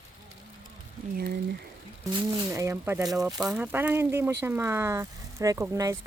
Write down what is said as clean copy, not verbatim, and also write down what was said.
Ayan. Ayan pa, dalawa pa. Parang hindi mo siya ma-recognize.